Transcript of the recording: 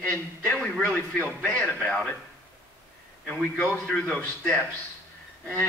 And then we really feel bad about it, and we go through those steps.